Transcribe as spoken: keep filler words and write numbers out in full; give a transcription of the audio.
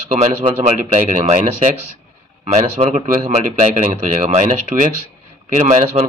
इसको minus one से multiply करेंगे minus x, minus one को to x multiply करेंगे तो हो जाएगा minus two x, फिर माइनस वन।